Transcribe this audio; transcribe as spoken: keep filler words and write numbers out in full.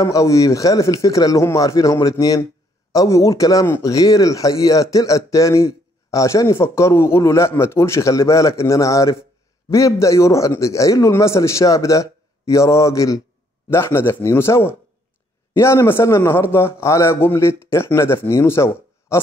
أو يخالف الفكرة اللي هم عارفينها هم الاثنين، أو يقول كلام غير الحقيقة، تلقى التاني عشان يفكروا ويقول له لا ما تقولش، خلي بالك ان أنا عارف، بيبدأ يروح قايل له المثل الشعبي ده: يا راجل ده إحنا دافنينه سوا. يعني مثلنا النهارده على جملة إحنا دافنينه سوا.